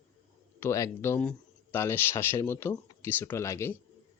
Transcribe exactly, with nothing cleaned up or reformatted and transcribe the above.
তো একদম তালের শ্বাসের মতো কিছুটা লাগে।